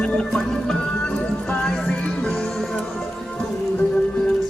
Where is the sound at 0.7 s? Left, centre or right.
Centre.